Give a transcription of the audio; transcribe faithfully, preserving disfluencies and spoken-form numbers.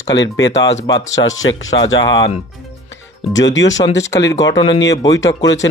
সন্দেশখালীর বেতাজ বাদশাহ শেখ শাহজাহান। যদিও সন্দেশখালীর ঘটনা নিয়ে বৈঠক করেছেন।